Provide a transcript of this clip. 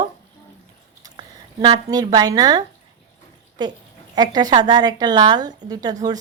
নাতনির বায়না, একটা সাদা আর একটা লাল, দুইটা ধরছে।